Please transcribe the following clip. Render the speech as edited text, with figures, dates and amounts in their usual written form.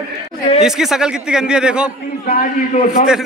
इसकी शक्ल कितनी गंदी है देखो।